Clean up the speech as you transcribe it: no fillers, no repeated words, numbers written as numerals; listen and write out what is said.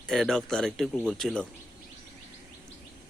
A dog, তার একটি কুকুর ছিল।